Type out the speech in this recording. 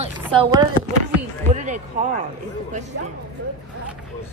So what are they called? Is the question.